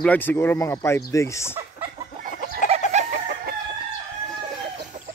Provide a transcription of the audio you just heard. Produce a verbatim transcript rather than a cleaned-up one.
Vlog siguro mga five days.